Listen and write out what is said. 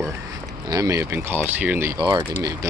And that may have been caused here in the yard. They may have done.